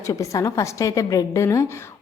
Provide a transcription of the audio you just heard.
చూపిస్తాను. ఫస్ట్ అయితే బ్రెడ్ను